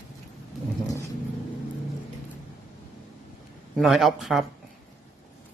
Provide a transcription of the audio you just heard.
Nine of Cup.